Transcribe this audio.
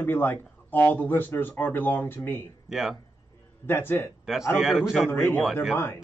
Be like, all the listeners are belong to me. Yeah. That's it. I That's the don't care who's on the radio. attitude we want. They're mine.